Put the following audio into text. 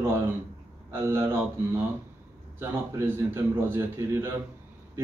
Rayon əlilləri adından cənab prezidentə müraciət edirəm.